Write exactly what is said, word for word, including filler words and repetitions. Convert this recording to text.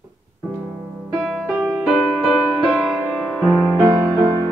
(no speech)